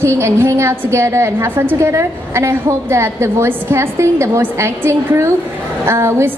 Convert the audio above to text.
And hang out together and have fun together. And I hope that the voice casting, the voice acting crew will.